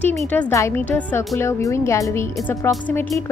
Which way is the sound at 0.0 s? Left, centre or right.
Centre.